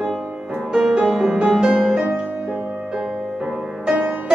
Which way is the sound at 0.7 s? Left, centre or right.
Centre.